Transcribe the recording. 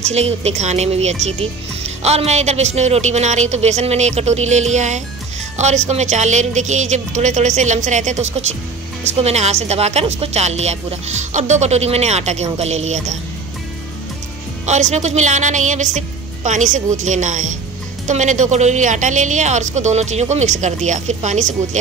अच्छी लगी उतनी खाने में भी अच्छी थी। और मैं इधर बिश्नोई रोटी बना रही हूँ, तो बेसन मैंने एक कटोरी ले लिया है और इसको मैं चाल ले रही हूँ। देखिए जब थोड़े थोड़े से लम्स रहते हैं तो उसको मैंने हाथ से दबाकर उसको चाल लिया है पूरा। और 2 कटोरी मैंने आटा गेहूँ का ले लिया था और इसमें कुछ मिलाना नहीं है, बस सिर्फ पानी से गूँथ लेना है। तो मैंने 2 कटोरी आटा ले लिया और इसको दोनों चीज़ों को मिक्स कर दिया, फिर पानी से गूँथ लिया।